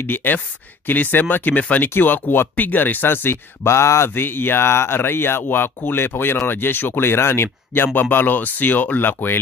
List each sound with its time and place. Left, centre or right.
0.0 s speech: left
4.1 s speech: left